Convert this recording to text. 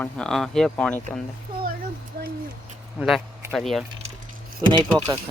હા, હે પાણી તો અંદર. લે ફરી તું નહીં પોકે.